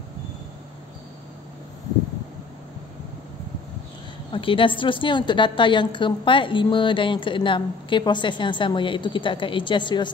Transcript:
Okey, dan seterusnya untuk data yang keempat, 5 dan yang keenam. Okey, proses yang sama, iaitu kita akan adjust.